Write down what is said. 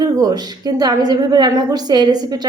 গোশ। কিন্তু আমি যেভাবে রান্না করছি এই রেসিপিটা।